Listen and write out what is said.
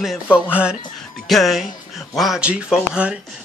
400, the game, YG 400.